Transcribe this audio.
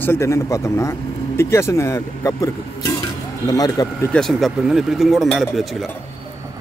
Result என்னென்னு பார்த்தோம்னா, டிக்கேஷன் cup இருக்குது. இந்த மாதிரி கப், டிக்கேஷன் கப் இருந்தாலும் இப்படி இதுவும் கூட மேலே இப்படி வச்சுக்கலாம்.